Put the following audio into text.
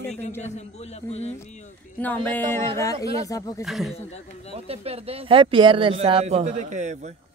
No, hombre, de verdad. Y el sapo que se me hizo. Vos te perdés. Se pierde el sapo. ¿De qué fue?